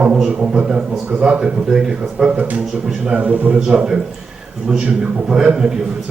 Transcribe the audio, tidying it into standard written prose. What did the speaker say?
Може компетентно сказати, по деяких аспектах ми вже починаємо випереджати злочинних попередників. І це